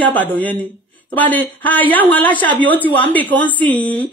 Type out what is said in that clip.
Ìbàdàn yẹn ni. Tó bá dé àyà àwọn aláṣàbí ó ti wà ń bì kan sí i.